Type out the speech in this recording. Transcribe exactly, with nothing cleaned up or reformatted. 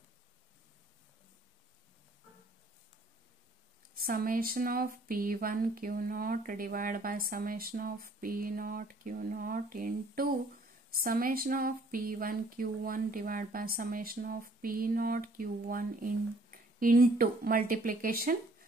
Summation of P one Q naught divided by summation of P naught Q naught into summation of P one Q one divided by summation of P naught Q one in into multiplication.